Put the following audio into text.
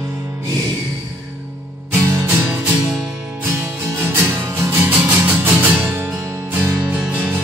(no speech)